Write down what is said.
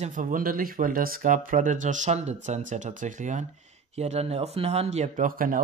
Verwunderlich, weil der Scar Predator schaltet seins ja tatsächlich ein. Hier hat er eine offene Hand, ihr habt auch keine.